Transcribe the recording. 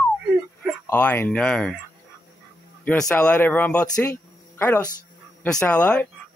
I know. You want to say hello to everyone, Botsy? Kratos, you want to say hello?